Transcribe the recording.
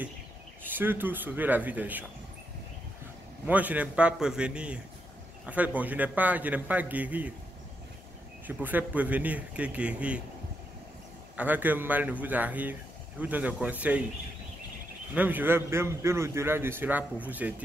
Surtout sauver la vie des gens. Moi, je n'aime pas prévenir. En fait, bon, je n'aime pas guérir. Je préfère prévenir que guérir. Avant qu'un mal ne vous arrive, je vous donne des conseils. Même je vais bien, bien au-delà de cela pour vous aider.